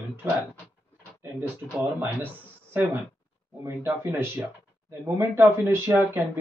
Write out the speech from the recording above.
12, 10 raised to power minus 7 moment of inertia. Then moment of inertia can be